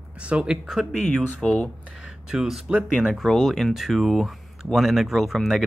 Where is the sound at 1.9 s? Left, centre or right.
Centre.